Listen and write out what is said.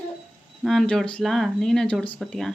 ನಾನು ಜೋಡಿಸ್ಲಾ? ನೀನೇ ಜೋಡಿಸ್ಕೋತೀಯಾ?